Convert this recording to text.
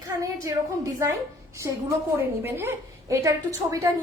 এখানে যেরকম ডিজাইন সেগুলো করে নিবেন। হ্যাঁ, এটার একটু ছবিটা।